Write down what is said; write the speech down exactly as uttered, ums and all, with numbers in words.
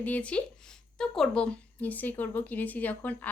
দিয়েছি, তো করব, নিশ্চয়ই করব, কিনেছি যখন।